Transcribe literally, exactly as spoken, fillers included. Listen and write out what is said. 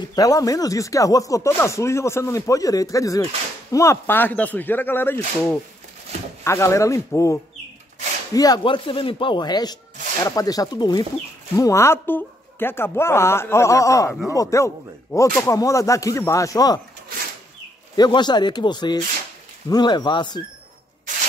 Pelo menos isso, que a rua ficou toda suja e você não limpou direito. Quer dizer, uma parte da sujeira a galera editou. A galera limpou. E agora que você vem limpar o resto, era pra deixar tudo limpo num ato que acabou lá. Ó, ó, ó, não botei. Ó, tô com a mão daqui de baixo, ó. Eu gostaria que você nos levasse.